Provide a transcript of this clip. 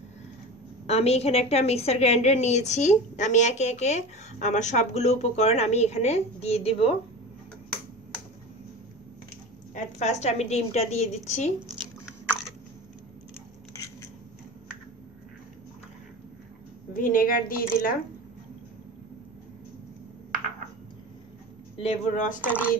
আমি এখানে একটা মিক্সার গ্রাইন্ডার নিয়েছি। আমি একে একে আমার সবগুলো উপকরণ আমি এখানে দিয়ে দিব। অ্যাট ফার্স্ট আমি ডিমটা দিয়ে দিচ্ছি, ভিনেগার দিয়ে দিলাম, লেবুর রসটা দিয়ে।